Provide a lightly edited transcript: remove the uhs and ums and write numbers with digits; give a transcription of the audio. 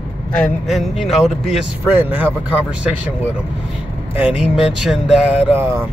And you know, to be his friend, to have a conversation with him. And he mentioned that